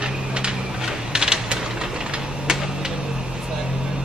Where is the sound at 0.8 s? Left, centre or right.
Centre.